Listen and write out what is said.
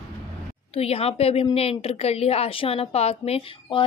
तो यहाँ पे अभी हमने एंटर कर लिया आशियाना पार्क में और।